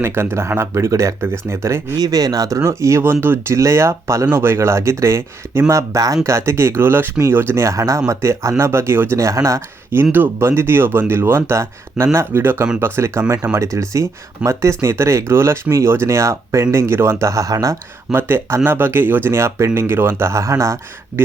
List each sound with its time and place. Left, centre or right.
0.0 s speech: right
2.0 s speech: right
6.2 s speech: right
7.6 s speech: right
9.9 s speech: right
13.6 s speech: right
18.1 s speech: right
20.3 s speech: right